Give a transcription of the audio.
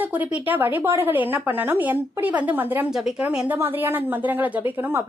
குறிப்பிட்ட வழிபாடுகள் என்ன பண்ணணும், எப்படி வந்து மந்திரம் ஜபிக்கணும், எந்த மாதிரியான மந்திரங்களை ஜபிக்கணும்.